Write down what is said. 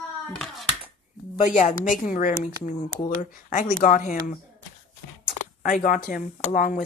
But yeah, making him rare makes him even cooler. I actually got him. I got him along with.